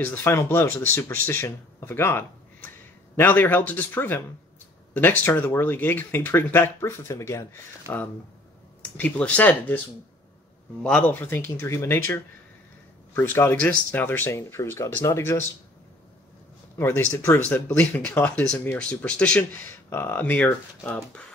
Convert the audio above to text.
Is the final blow to the superstition of a god. Now they are held to disprove him. The next turn of the whirligig may bring back proof of him again. People have said this model for thinking through human nature proves God exists. Now they're saying it proves God does not exist. Or at least it proves that belief in God is a mere superstition, a mere